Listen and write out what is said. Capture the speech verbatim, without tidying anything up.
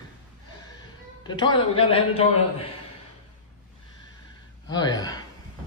The toilet, we gotta have the toilet. Oh yeah.